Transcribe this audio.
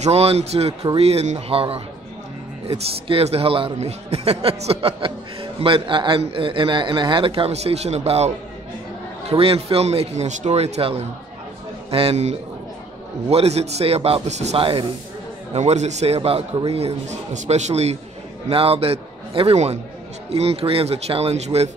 Drawn to Korean horror. It scares the hell out of me. So, but I had a conversation about Korean filmmaking and storytelling, and what does it say about the society, and what does it say about Koreans, especially now that everyone, even Koreans, are challenged with.